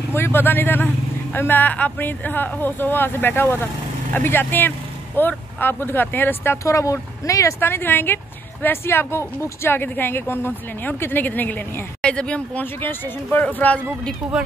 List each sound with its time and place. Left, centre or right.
0.1 s speech: left
6.6 s speech: left
7.6 s speech: left
12.0 s speech: centre
12.8 s speech: left
14.2 s speech: centre